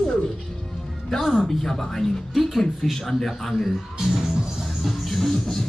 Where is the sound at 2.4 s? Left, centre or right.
Centre.